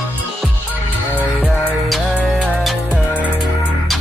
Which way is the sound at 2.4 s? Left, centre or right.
Centre.